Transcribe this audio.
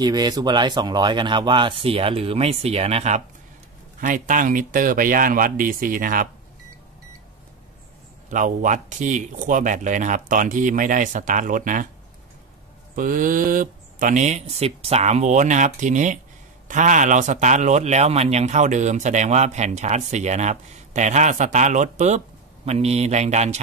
Keeway Superlight 200 กันนะครับ ว่าเสียหรือไม่เสียนะครับ ให้ตั้งมิเตอร์ไปย่านวัด DC นะครับ เราวัดที่ขั้วแบตเลยนะครับ ตอนที่ไม่ได้สตาร์ทรถนะ ปึ๊บ ตอนนี้ 13 โวลต์นะครับ ทีนี้ ถ้าเราสตาร์ทรถแล้วมันยังเท่าเดิม แสดงว่าแผ่นชาร์จเสียนะครับ แต่ถ้าสตาร์ทรถปุ๊บ มันมีแรงดัน